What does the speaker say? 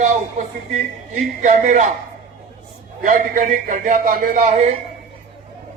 उपस्थिती in camera या ठिकाणी करण्यात आलेला आहे.